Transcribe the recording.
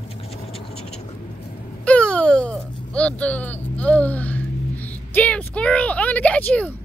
Damn squirrel, I'm gonna get you!